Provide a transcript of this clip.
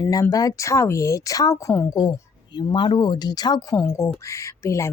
နံပါတ်6ရယ်6ခွန်ကိုမတို့ဒီ6ခွန်ကိုပေးလိုက်။